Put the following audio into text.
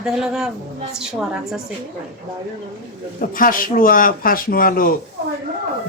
হলো শোয়া রাখছে চেক করে। তো ফাঁস নোয়া লোক।